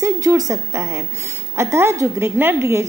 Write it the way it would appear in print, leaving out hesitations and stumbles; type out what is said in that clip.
से जुड़ सकता है। अतः जो ग्रिग्नार्ड।